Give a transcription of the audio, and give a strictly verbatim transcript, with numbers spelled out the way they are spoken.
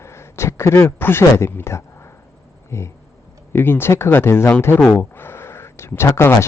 체크를 푸셔야 됩니다. 예. 여긴 체크가 된 상태로 지금 착각하시.